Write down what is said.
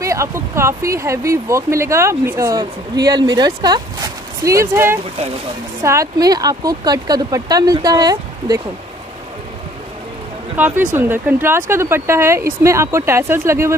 पे आपको काफ़ी हैवी वर्क मिलेगा रियल मिरर्स का। स्लीव्स है, साथ में आपको कट का दुपट्टा मिलता है। देखो काफ़ी सुंदर कंट्रास्ट का दुपट्टा है, इसमें आपको टैसल्स लगे हुए।